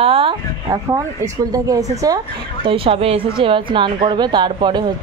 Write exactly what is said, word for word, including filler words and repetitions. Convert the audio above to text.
এখন স্কুল থেকে এসেছে, তো এই সবে এসেছে, এবার স্নান করবে, তারপরে হচ্ছে।